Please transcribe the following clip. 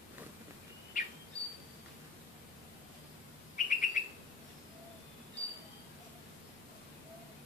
(no speech)